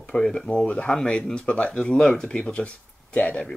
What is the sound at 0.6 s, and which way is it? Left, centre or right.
Speech, left.